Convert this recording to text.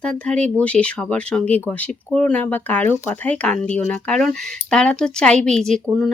ধারে বসে সবার সঙ্গে গসিপ করো না বা কারো কথায় কান দিও না, কারণ তারা তো চাইবেই যে কোনো।